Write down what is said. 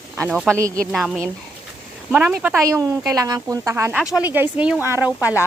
Ano, paligid namin. Marami pa tayong kailangang puntahan. Actually guys, ngayong araw pala,